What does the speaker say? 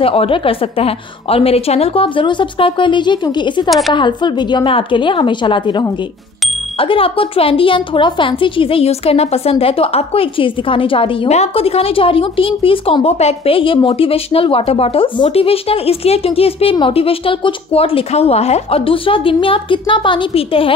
Order कर सकते हैं। और मेरे चैनल को आप जरूर सब्सक्राइब कर लीजिए क्योंकि इसी तरह का हेल्पफुल वीडियो मैं आपके लिए हमेशा लाती रहूंगी। अगर आपको ट्रेंडी एंड थोड़ा फैंसी चीजें यूज करना पसंद है तो आपको एक चीज दिखाने जा रही हूँ। मैं आपको दिखाने जा रही हूँ 3 piece combo pack पे ये motivational water bottles. Motivational इसलिए क्योंकि इस पे मोटिवेशनल कुछ कोट लिखा हुआ है और दूसरा दिन में आप कितना पानी पीते हैं।